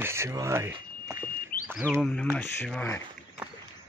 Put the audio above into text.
शिवाय, ओम नमः शिवाय।